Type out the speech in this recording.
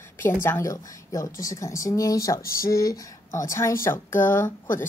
篇章有就是可能是念一首诗，唱一首歌，或者。